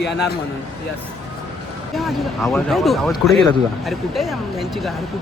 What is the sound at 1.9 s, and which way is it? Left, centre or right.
Speech, centre.